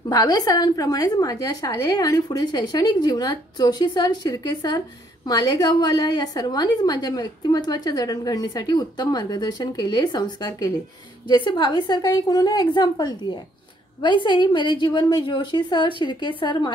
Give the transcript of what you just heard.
भावे सरांप्रमाणेच माझ्या शालेय आणि पुढील शैक्षणिक जीवनात जोशी सर, शिर्के सर, मालेगाववाला या सर्वांनीच माझ्या व्यक्तिमत्वाच्या जडणघडणीसाठी उत्तम मार्गदर्शन केले, संस्कार केले. जैसे भावे सर का एक उन्होंने एग्जाम्पल दिया है, वैसे ही मेरे जीवन में जोशी सर, शिर्के सर.